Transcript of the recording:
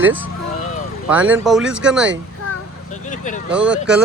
पाण्यान पावलीच का नाही? कलर.